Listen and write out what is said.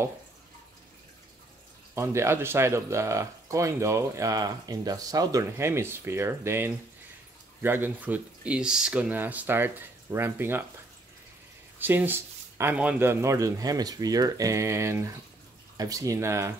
On the other side of the coin though, in the southern hemisphere, then dragonfruit is gonna start ramping up. Since I'm on the northern hemisphere and I've seen a